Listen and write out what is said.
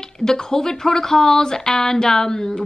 The COVID protocols and